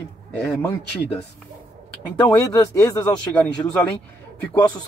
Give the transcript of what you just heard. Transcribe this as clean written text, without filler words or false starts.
mantidas. Então Esdras, ao chegar em Jerusalém, ficou assustado.